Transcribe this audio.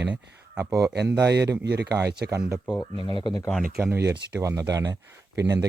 അപ്പോൾ എന്തായാലും ഈ ഒരു കാഴ്ച കണ്ടപ്പോൾ നിങ്ങൾക്കൊന്ന് കാണിക്കാമെന്ന് വിചാരിച്ചിട്ട് വന്നതാണ്. പിന്നെ.